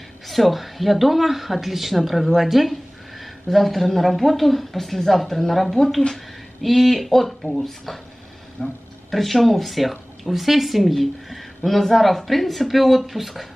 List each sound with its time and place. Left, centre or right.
0.3 s speech: centre
8.6 s speech: left
9.1 s speech: centre